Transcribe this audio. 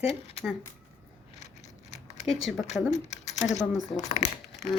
Heh. Geçir bakalım. Arabamız olsun.